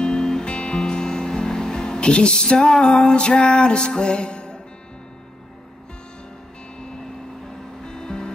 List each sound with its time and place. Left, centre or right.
0.0 s music: centre
7.8 s music: centre